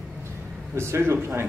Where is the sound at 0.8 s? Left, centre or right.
Right.